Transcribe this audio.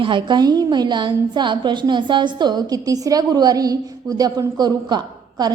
काही महिलांचा प्रश्न असा असतो की तिसऱ्या गुरुवारी उद्यापन करू का? कारण